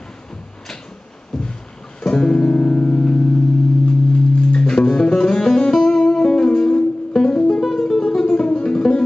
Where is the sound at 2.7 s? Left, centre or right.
Left.